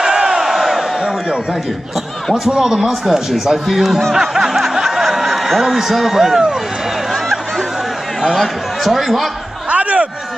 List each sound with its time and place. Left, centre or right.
0.0 s crowd: centre
2.4 s speech: centre
4.1 s snicker: centre
5.6 s speech: centre
7.1 s a sound: centre
8.2 s speech: centre
8.8 s speech: centre
9.7 s a sound: right